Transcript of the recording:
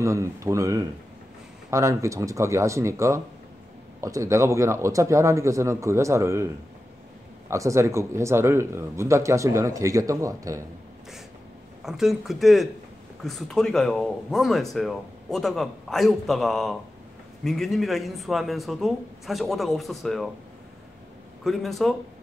있는 돈을 하나님께 정직하게 하시니까 어차피 내가 보기에는 어차피 하나님께서는 그 회사를 액세서리 그 회사를 문 닫게 하시려는 계획이었던 것 같아. 아무튼 그때 그 스토리가요 어마어마했어요. 오다가 아예 없다가 민기님이가 인수하면서도 사실 오다가 없었어요. 그러면서.